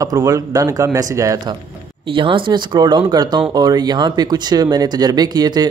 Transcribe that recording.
Approval done का message आया था। यहाँ से मैं स्क्रॉल डाउन करता हूँ और यहाँ पे कुछ मैंने तजर्बे किए थे।